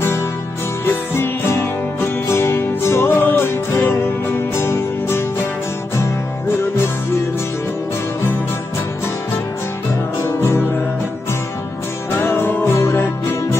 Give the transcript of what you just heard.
Que sin ti soy feliz, pero no es cierto. Ahora que no.